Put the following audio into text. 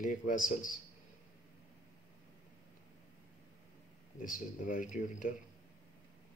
Iliac vessels. This is the right ureter.